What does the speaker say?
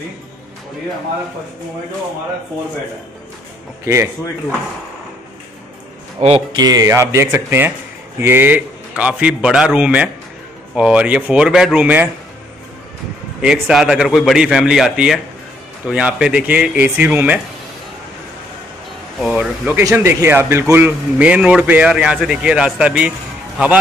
और ये हमारा फर्स्ट रूम है जो हमारा 4 बेड है। Okay, sweet room. Okay, आप देख सकते हैं ये काफ़ी बड़ा रूम है और ये 4 बेड रूम है। एक साथ अगर कोई बड़ी फैमिली आती है तो यहाँ पे देखिए एसी रूम है। और लोकेशन देखिए आप, बिल्कुल मेन रोड पे है और यहाँ से देखिए रास्ता भी हवा।